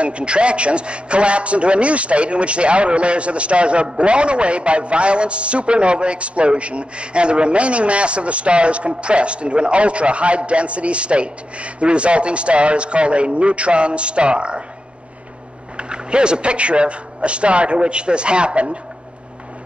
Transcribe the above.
And contractions collapse into a new state in which the outer layers of the stars are blown away by violent supernova explosion, and the remaining mass of the star is compressed into an ultra-high-density state. The resulting star is called a neutron star. Here's a picture of a star to which this happened.